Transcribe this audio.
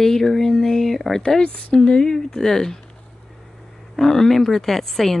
Cedar in there. Are those new? I don't remember that saying.